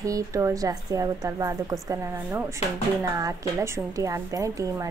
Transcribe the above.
Heat ಜಾಸ್ತಿ ಆಗುತ್ತಲ್ವ, ಅದಕ್ಕೋಸ್ಕರ ನಾನು ಶುಂಠಿನ ಹಾಕಿಲ್ಲ. ಶುಂಠಿ ಹಾಕ್ದೇ ಟೀ.